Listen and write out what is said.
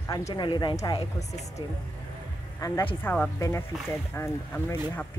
And generally the entire ecosystem. And that is how I've benefited, and I'm really happy.